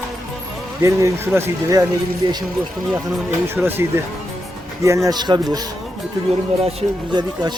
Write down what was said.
Benim evim şurasıydı veya ne bileyim bir eşimin, dostumun, yakınımın evi şurasıydı diyenler çıkabilir. Bu tür yorumları açığız, güzellikle açığız.